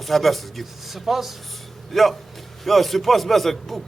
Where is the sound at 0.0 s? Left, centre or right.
Centre.